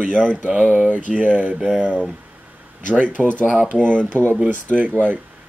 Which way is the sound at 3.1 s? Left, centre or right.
Left.